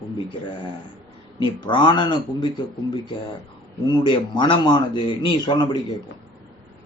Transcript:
கும்பிக்கிற. நீ பிராணனை கும்பிக்க கும்பிக்க உன்னுடைய மனமானது நீ சொன்னபடி கேட்கும்.